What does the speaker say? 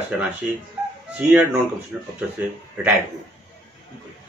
सेना से senior non commissioner अफसर से रिटायर्ड हूँ।